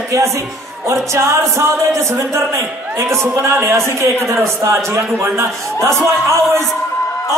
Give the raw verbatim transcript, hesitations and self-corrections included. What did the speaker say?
چکیا سی اور چار سال دے جسوندر نے اک سپنا لیا سی کہ اک دن استاد جی وانگو بننا۔ That's why I always.